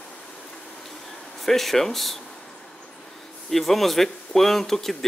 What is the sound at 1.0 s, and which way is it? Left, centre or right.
Speech, centre.